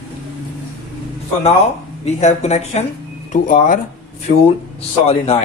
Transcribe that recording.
So now we have connection to our fuel solenoid.